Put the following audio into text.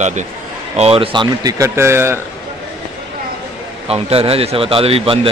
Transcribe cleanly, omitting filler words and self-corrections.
बता दें। और सामने टिकट काउंटर है, जैसे बता दें अभी बंद।